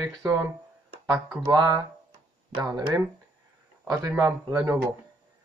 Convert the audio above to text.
Ericsson, Aqua, dál nevím. A teď mám Lenovo.